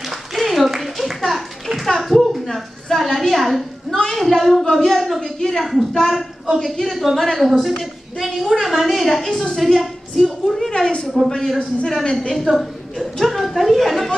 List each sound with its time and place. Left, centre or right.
0.3 s a sound: centre
4.6 s a woman's voice: centre
4.9 s a woman's voice: centre
9.3 s a man's voice: centre
9.6 s a woman's voice: centre
10.1 s a sound: centre
11.2 s a man's voice: centre
12.0 s a woman's voice: left
12.4 s a woman's voice: centre